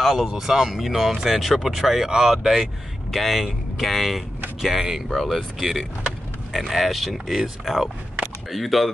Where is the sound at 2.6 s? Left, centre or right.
Centre.